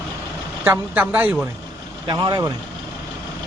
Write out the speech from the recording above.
จำได้อยู่บ่นี่ จำเฮาได้บ่นี่?